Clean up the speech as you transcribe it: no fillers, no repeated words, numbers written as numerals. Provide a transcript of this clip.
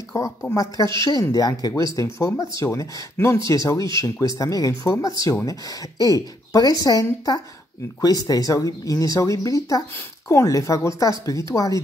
Corpo, ma trascende anche questa informazione, non si esaurisce in questa mera informazione e presenta questa inesauribilità con le facoltà spirituali.